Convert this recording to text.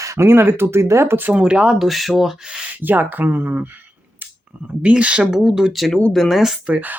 Мені навіть тут йде по цьому ряду, що як більше будуть люди нести.